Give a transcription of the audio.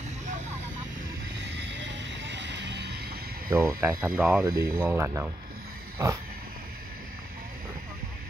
Rồi tay thăm đó rồi đi ngon lành không?